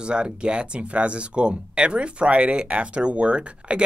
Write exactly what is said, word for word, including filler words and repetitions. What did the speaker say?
Usar get em frases como "Every Friday after work, I get